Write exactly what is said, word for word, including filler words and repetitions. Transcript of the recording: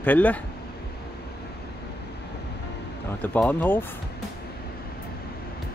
Pelle. Da der Bahnhof.